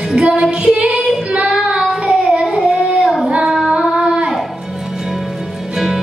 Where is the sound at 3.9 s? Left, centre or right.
Centre.